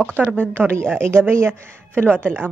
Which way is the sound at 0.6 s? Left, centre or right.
Right.